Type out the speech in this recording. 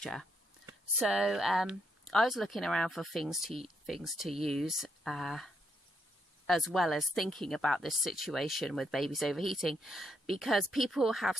So I was looking around for things to use, as well as thinking about this situation with babies overheating, because people have